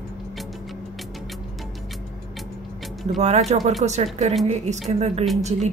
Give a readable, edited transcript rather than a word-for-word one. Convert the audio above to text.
दोबारा चॉपर को सेट करेंगे, इसके अंदर ग्रीन चिली।